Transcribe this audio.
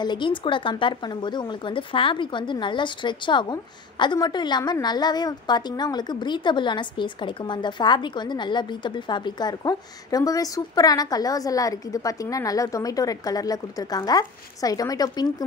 Leggings கூட compare பண்ணும்போது உங்களுக்கு வந்து ஃபேப்ரிக் வந்து நல்லா ஸ்ட்ரெச் ஆகும். அது மட்டும் இல்லாமல் நல்லாவே பார்த்தீங்கன்னா உங்களுக்கு ப்ரீத்தபிளான ஸ்பேஸ் கிடைக்கும். அந்த ஃபேப்ரிக் வந்து நல்லா ப்ரீத்தபிள் ஃபேப்ரிக்காக இருக்கும். ரொம்பவே சூப்பரான கலர்ஸ் எல்லாம் இருக்குது. இது பார்த்தீங்கன்னா நல்ல டொமேட்டோ ரெட் கலரில் கொடுத்துருக்காங்க. Sorry, tomato pink.